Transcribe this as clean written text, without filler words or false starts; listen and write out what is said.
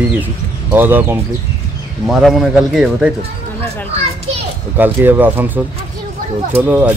গেছি, খাওয়া দাওয়া কমপ্লিট। মারা মনে হয় কালকে যাবে, তাই তো? কালকে যাবে আসানসোল। তো চলো।